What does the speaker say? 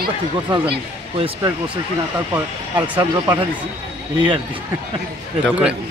ঠিক কথা না জানি ও স্প্রে করছে কিনা, তারপর আরেক স্যার পাঠিয়ে দিছি, এই আর কি।